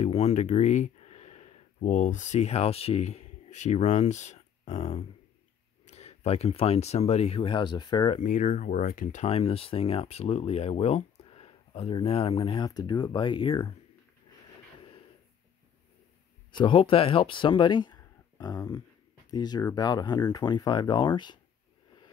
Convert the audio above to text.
1 degree. We'll see how she runs. If I can find somebody who has a Feret meter where I can time this thing, absolutely I will. Other than that, I'm going to have to do it by ear. So I hope that helps somebody. These are about $125.